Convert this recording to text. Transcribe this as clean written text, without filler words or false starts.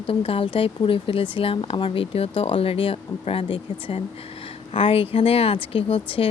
একদম গালটাই পুড়ে ফেলেছিলাম। আমার ভিডিও তো অলরেডি আপনারা দেখেছেন। আর এখানে আজকে হচ্ছে